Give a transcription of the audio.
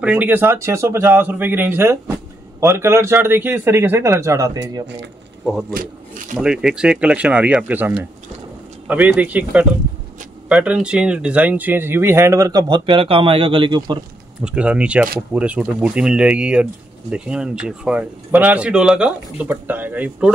Print के साथ 650 रुपए की रेंज है। और कलर चार्ट देखिए, इस तरीके से कलर चार्ट आते हैं जी अपने। बहुत बढ़िया, मतलब एक से एक कलेक्शन आ रही है आपके सामने। अभी देखिए एक pattern change, design change, ये भी हैंडवर्क का बहुत प्यारा काम आएगा गले के ऊपर। उसके साथ नीचे आपको पूरे सूट में बूटी मिल जाएगी। और देखेंगे ना नीचे बनारसी डोला का दुपट्टा आएगा। ये।